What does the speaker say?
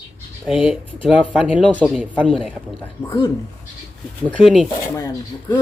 ไอ้ที่ว่าฝันเห็นโลงศพนี่ฝันมื้อใดครับหลวงตา เมื่อคืน เมื่อคืนนี่ แม่นเมื่อคื